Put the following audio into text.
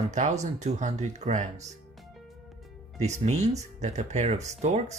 1,200 grams. This means that a pair of storks